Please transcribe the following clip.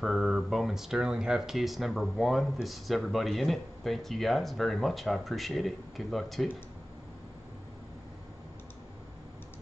For Bowman Sterling half case number 1. This is everybody in it. Thank you guys very much. I appreciate it. Good luck to you.